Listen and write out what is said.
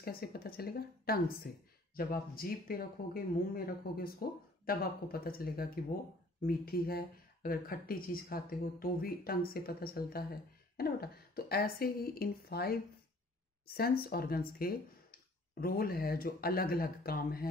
कैसे पता चलेगा? टंग से। जब आप जीभ पे रखोगे, मुंह में रखोगे उसको, तब आपको पता चलेगा कि वो मीठी है। अगर खट्टी चीज खाते हो तो भी टंग से पता चलता है, है ना बेटा। तो ऐसे ही इन 5 सेंस ऑर्गन्स के रोल है जो अलग अलग काम है।